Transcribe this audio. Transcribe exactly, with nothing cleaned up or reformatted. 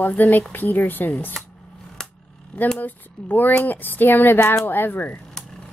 Of the McPetersons. The most boring stamina battle ever.